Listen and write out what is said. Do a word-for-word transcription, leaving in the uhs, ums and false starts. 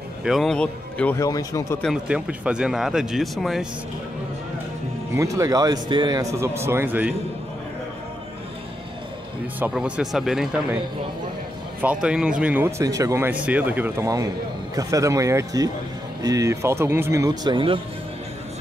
Eu não vou, eu realmente não tô tendo tempo de fazer nada disso, mas muito legal eles terem essas opções aí. E só para vocês saberem também. Falta ainda uns minutos, a gente chegou mais cedo aqui para tomar um café da manhã aqui. E falta alguns minutos ainda.